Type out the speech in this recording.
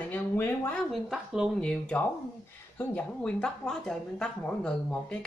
Nghe nguyên quá nguyên tắc luôn, nhiều chỗ hướng dẫn nguyên tắc quá trời nguyên tắc, mỗi người một cái.